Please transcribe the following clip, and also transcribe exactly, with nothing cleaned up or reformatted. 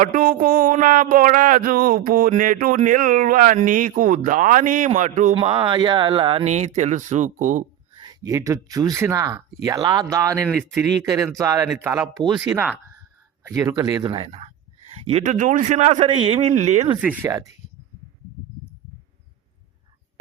అటుకూన బొడజూపు నెటు నిల్వ నీకు దాని మటు మాయలని తెలుసుకో. ఎటు చూసినా ఎలా దానిని స్థిరీకరించాలని తలపోసినా ఎరుక లేదు నాయన. ఎటు చూసినా సరే ఏమీ లేదు శిష్యాది.